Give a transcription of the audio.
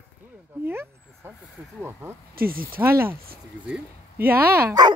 Ja? Interessante Frisur, hä? Die sieht toll aus. Hast du gesehen? Ja.